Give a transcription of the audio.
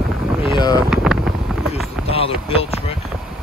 Let me use the dollar bill trick.